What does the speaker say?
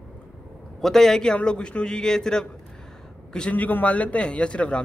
होता यह है कि हम लोग विष्णु जी के सिर्फ कृष्ण जी को मान लेते हैं या सिर्फ राम।